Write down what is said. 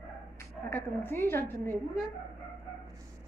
Aka k'rintsin, xanchoneriya.